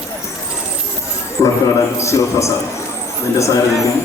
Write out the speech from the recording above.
കുളക്കാടൻ ശിവപ്രസാദ് അതിന്റെ സാരഥ്യം.